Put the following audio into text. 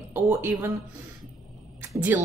or even delay.